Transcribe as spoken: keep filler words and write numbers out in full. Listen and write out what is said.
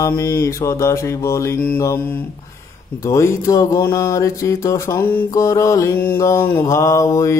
সদাশিবলিঙ্গম দ্বৈতগুণার্চিত শঙ্করলিঙ্গং ভাবৈ।